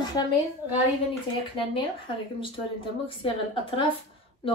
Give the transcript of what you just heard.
Tiḥramin, ɣari danita iqnan-nni, ḥaqiqa mamec twarint ammu, ksiɣ laṭraf n